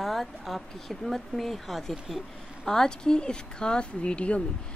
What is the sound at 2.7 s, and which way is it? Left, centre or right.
Speech, centre.